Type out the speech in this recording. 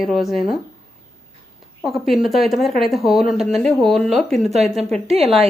ఈరోజు నేను ఒక పిన్నుతో అయితే ఇక్కడైతే హోల్ ఉంటుందండి. హోల్లో పిన్నుతో అయితే పెట్టి ఇలా.